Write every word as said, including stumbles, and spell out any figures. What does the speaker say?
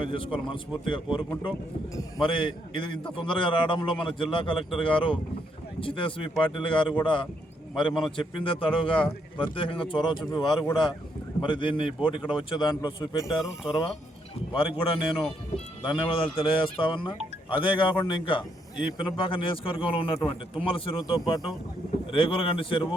చేసుకోవాలి మనస్ఫూర్తిగా కోరుకుంటూ, మరి ఇది ఇంత తొందరగా రావడంలో మన జిల్లా కలెక్టర్ గారు జితేష్ వి పాటిల్ గారు కూడా మరి మనం చెప్పిందే తడవుగా ప్రత్యేకంగా చొరవ చూపి వారు కూడా మరి దీన్ని బోట్ ఇక్కడ వచ్చే దాంట్లో చూపెట్టారు చొరవ. వారికి కూడా నేను ధన్యవాదాలు తెలియజేస్తా ఉన్నా. అదే కాకుండా ఇంకా ఈ పినపాక నియోజకవర్గంలో ఉన్నటువంటి తుమ్మల చెరువుతో పాటు రేగులగండి చెరువు.